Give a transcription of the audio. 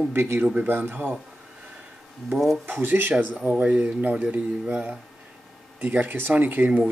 بگیر و ببندها با پوزش از آقای نادری و دیگر کسانی که این.